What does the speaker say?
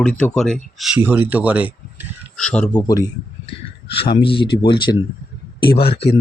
আলোড়িত করে, শিহরিত করে। সর্বোপরি স্বামীজি যেটি বলছেন, এবার।